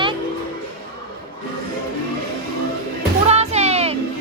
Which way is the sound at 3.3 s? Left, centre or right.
Centre.